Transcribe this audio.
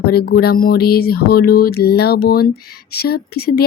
তারপরে গুঁড়া মরিচ, হলুদ, লবণ সব কিছু দিয়ে।